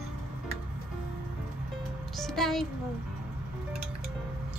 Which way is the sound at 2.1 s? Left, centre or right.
Centre.